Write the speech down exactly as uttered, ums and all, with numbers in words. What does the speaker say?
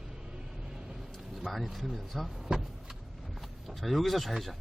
이제 많이 틀면서, 자, 여기서 좌회전.